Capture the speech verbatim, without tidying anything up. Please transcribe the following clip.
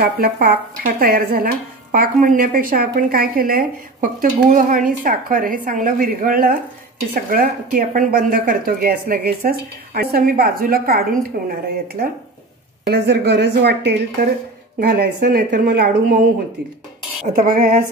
आपला पाक हा तयार झाला. पाक म्हणण्यापेक्षा आपण काय केलंय, फक्त गूळ आणि साखर हे चांगलं विरघळलं हे सगळं की आपण बंद करतो गॅस लगेचच. आणि असं मी बाजूला काढून ठेवणार आहे यातलं. मला जर गरज वाटेल तर घालायचं, नाहीतर मग लाडू मऊ होतील. आता बघा, ह्या.